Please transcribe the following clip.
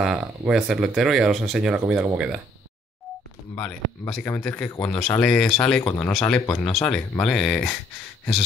Voy a hacerlo entero y ahora os enseño la comida cómo queda. Vale, básicamente es que cuando sale, sale, cuando no sale, pues no sale, ¿vale? Eso.